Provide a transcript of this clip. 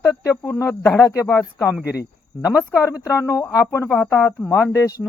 सातत्यपूर्ण धडाकेबाज कामगिरी. नमस्कार मित्रांनो, आपण पाहतात माणदेश.